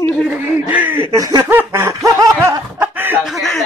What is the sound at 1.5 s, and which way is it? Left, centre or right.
Snicker, right.